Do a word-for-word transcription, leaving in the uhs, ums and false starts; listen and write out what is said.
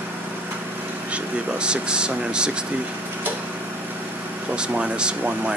Should be about six hundred sixty plus minus one micron.